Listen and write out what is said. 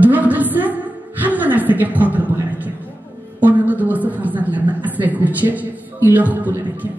Duo qilsa hamma narsaga qodir bo'lar ekan. Onani duosi farzandlarni asraguvchi iloh bo'lar ekan.